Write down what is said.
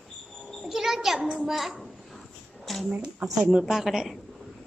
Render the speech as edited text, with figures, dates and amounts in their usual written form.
เมื่อกี้ลองจับมือมา ได้ไหมเอาใส่มือป้าก็ได้